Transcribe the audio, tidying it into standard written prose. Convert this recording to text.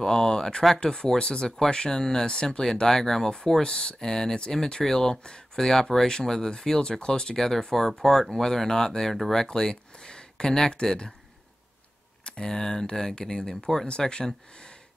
All attractive force is a question, simply a diagram of force, and it's immaterial for the operation whether the fields are close together or far apart and whether or not they are directly connected. And getting to the important section.